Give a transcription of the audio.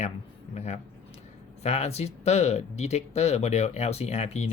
มป์นะครับ Transistor Detector Model LCRP.